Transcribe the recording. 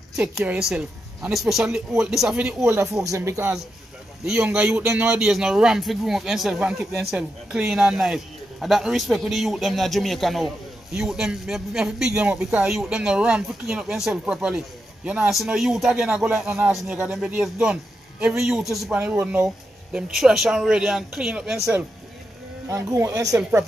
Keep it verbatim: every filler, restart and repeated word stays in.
Take care of yourself. And especially old, this is for the older folks them, because the younger youth them nowadays no ram for groom up themselves and keep themselves clean and nice. And that respect with the youth them in Jamaica now. The youth them, me have to big them up because youth them no ram for clean up themselves properly. You know, see no youth again I go like no nasty nigga, them days done. Every youth is up on the road now, them trash and ready and clean up themselves and groom up themselves properly.